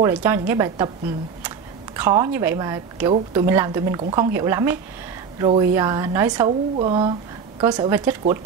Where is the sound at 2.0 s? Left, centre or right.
Centre.